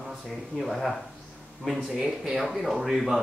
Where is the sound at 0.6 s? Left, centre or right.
Centre.